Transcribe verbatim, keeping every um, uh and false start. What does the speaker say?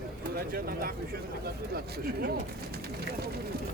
Będzie na dachu się.